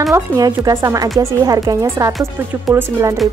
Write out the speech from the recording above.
Love-nya juga sama aja sih, harganya 179.000.